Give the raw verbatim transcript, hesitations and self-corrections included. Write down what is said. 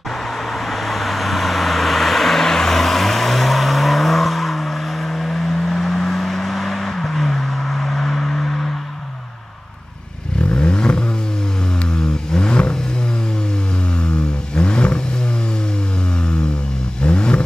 (no speech)